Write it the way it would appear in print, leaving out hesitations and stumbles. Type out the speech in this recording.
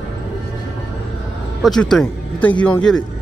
What you think? You think you going to get it?